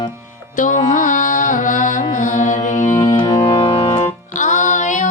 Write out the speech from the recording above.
तोहारे। आयो।